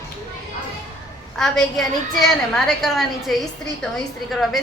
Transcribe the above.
આ બે ગયા નીચે અને મારે કરવાની છે ઇસ્ત્રી, તો હું ઇસ્ત્રી કરવા બેસી.